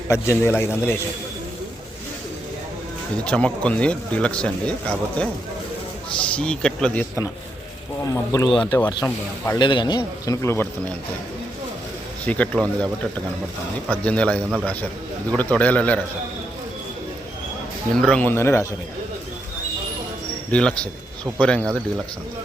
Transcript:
18,500 వేశారు. ఇది చమక్కుంది, డీలక్స్ అండి. కాకపోతే చీకట్లో తీస్తున్నా, మబ్బులు అంటే వర్షం పడలేదు కానీ చినుకులు పడుతున్నాయి అంతే. చీకట్లో ఉంది కాబట్టి అట్లా కనపడుతుంది. 18,500 రాశారు. ఇది కూడా తొడేలలో రాశారు. నిండు రంగు ఉందని రాశారు. ఇది డీలక్స్, ఇది సూపర్ ఏం కాదు, డీలక్స్ అంతే.